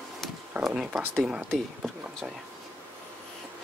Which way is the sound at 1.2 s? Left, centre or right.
Centre.